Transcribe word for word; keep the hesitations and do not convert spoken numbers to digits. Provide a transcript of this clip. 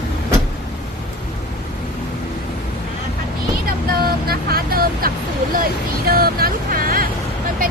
อ่าคันนี้เดิมๆนะคะ เดิมจากศูนย์เลยสีเดิมนะลูกค้า มันเป็น